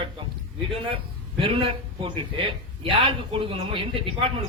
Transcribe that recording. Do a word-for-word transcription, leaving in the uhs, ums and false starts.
விடுனர் பெறுநர் போட்டுட்டு யாருக்கு கொடுக்கணுமோ, எந்த டிபார்ட்மெண்ட்.